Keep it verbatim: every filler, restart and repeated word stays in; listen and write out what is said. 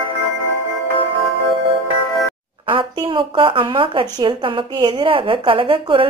அதிமுக அம்மா கட்சியில் தமக்கு எதிராக கலகக் குரல்.